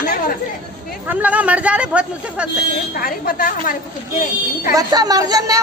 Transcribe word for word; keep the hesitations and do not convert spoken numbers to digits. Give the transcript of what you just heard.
हम लगा मर जा रहे बहुत मुसीबत से। तारीख बता हमारे को कुछ भी नहीं। बच्चा मर जाने।